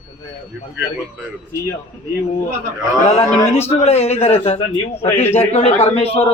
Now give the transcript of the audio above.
ನಿಮ್ಗೆ ಗೊಂದಲ ಇರಬೇಕು. ಸಿಎಂ ನೀವು ಅಲ್ಲ, ನಿಮ್ಮ ಮಿನಿಸ್ಟರ್ಗಳೇ ಹೇಳಿದ್ದಾರೆ ಸರ್. ಸರ್, ನೀವು ಕೂಡ ಹೇಳಿದ್ರಿ. ಸತೀಶ್ ಜಾರಕಿಹೊಳಿ, ಪರಮೇಶ್ವರ್.